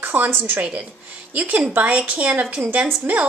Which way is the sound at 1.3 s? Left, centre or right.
Right.